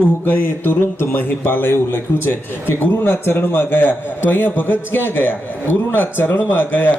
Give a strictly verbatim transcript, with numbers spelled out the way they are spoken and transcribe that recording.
ગયે તુરંત મહીપાલ, એવું લખ્યું છે કે ગુરુના ચરણમાં ગયા. તો અહીંયા ભગત ક્યાં ગયા? ગુરુના ચરણમાં ગયા.